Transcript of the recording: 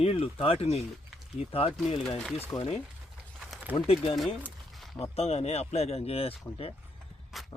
నీళ్లు, తాటి నీళ్ళు, ఈ తాటి నీళ్ళు కానీ తీసుకొని ఒంటికి కానీ మొత్తం కానీ అప్లై కానీ చేసుకుంటే.